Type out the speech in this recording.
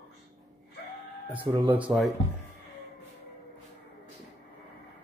That's what it looks like.